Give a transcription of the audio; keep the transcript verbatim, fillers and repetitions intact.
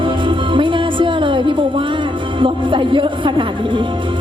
ไม่น่าเชื่อเลยพี่บูมว่ารถจะเยอะขนาดนี้